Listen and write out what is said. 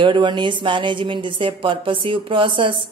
Third one is management is a purposive process.